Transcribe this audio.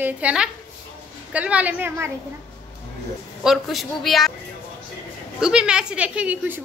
थे ना कल वाले में हमारे थे ना। और खुशबू भी आ, तू भी मैच देखेगी खुशबू?